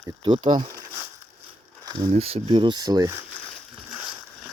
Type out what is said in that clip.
І тут вони собі росли.